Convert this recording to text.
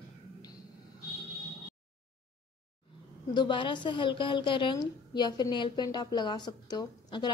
दोबारा से हल्का हल्का रंग या फिर नेल पेंट आप लगा सकते हो। अगर।